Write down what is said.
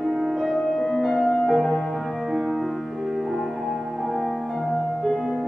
(no speech)